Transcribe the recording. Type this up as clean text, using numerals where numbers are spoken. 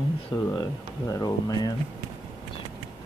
Solo, that old man.